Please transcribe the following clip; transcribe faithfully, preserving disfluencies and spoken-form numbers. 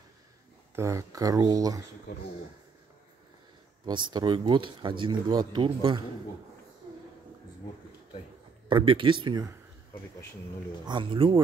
Так, Corolla. двадцать второй год, один и два турбо. Турбо. Сборка Китай. Пробег есть у нее? Пробег вообще нулевой. А, нулевой.